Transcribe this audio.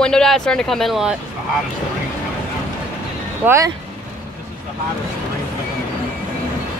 Window, Dad, it's starting to come in a lot. This is the hottest the rain's coming down. What? This is the hottest the rain's coming down.